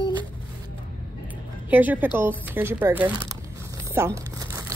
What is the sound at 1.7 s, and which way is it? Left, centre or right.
Speech, centre.